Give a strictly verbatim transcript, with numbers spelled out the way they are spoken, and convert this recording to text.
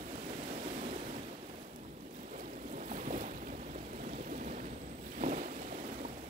(no speech)